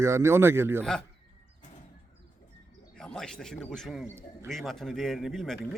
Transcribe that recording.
Yani ona geliyorlar. Heh. Ama işte şimdi kuşun kıymetini, değerini bilmedin mi?